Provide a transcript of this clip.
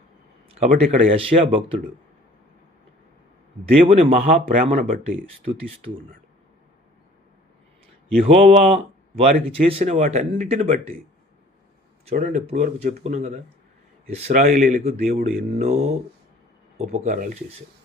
కాబట్టి ఇక్కడ యెషయా భక్తుడు దేవుని మహాప్రేమను బట్టి స్తుతిస్తూ ఉన్నాడు. యెహోవా వారికి చేసిన వాటన్నిటిని బట్టి చూడండి, ఇప్పటి వరకు చెప్పుకున్నాం కదా, ఇశ్రాయేలీలకు దేవుడు ఎన్నో ఉపకారాలు చేశాడు.